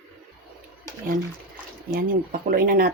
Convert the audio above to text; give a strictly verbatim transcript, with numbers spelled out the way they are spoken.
Ayan. Ayan, pakuluin na natin.